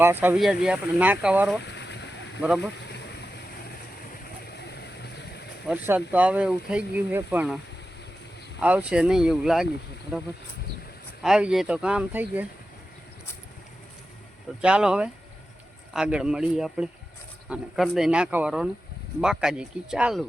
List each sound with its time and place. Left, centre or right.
0.0 s speech: centre
1.6 s a sound: left
4.5 s vehicle: left
5.6 s speech: centre
8.6 s speech: centre
11.2 s speech: centre
14.6 s speech: centre